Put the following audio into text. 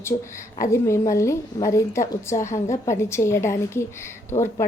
అది మిమ్మల్ని మరింత ఉత్సాహంగా పనిచేయడానికి తోడ్పడుతుంది.